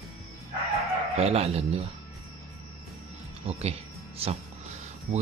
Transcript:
Vẽ lại lần nữa. Ok, xong.